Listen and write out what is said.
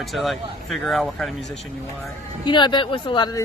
To like figure out what kind of musician you are. You know, I bet with a lot of